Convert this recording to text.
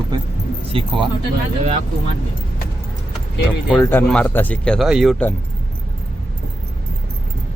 શીખવા. હવે આખું મારી દે. ફેરવી દે. ફૂલ ટર્ન મારતા શીખ્યા છો, you turn.